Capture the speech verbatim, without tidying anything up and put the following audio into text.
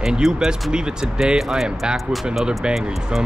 And you best believe it, today I am back with another banger, you feel me?